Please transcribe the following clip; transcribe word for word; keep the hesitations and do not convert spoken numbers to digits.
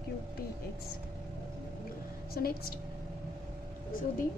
Q P X. So next, so the.